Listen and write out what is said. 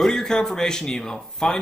Go to your confirmation email, find